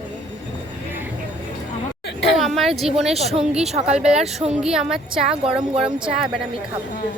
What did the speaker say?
তো আমার জীবনের সঙ্গী, সকালবেলার সঙ্গী আমার চা, গরম গরম চা, এবার আমি খাবো।